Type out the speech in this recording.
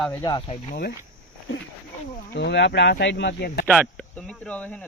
આવે જો આ સાઈડમાં હવે. તો હવે આપણે આ સાઈડમાં ક્યાંક સ્ટાર્ટ. તો મિત્રો, હવે છે ને.